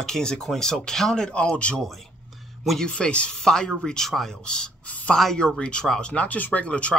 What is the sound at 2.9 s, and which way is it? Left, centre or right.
Speech, left.